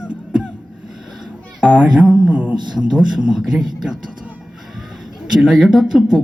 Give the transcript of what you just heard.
ആരാണ് സന്തോഷം ആഗ്രഹിക്കാത്തത്? ചിലയിടത്ത്.